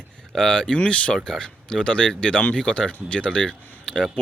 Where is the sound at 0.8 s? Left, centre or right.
Left.